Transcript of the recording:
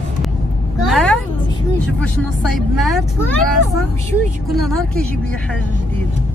مات، شوفوا شنو صايب مات في المدرسة، كل نهار كيجيب لي حاجة جديدة.